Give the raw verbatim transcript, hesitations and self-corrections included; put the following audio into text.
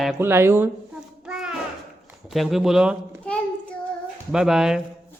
કોણ લાવ્યું? Thank you બોલો. Bye bye.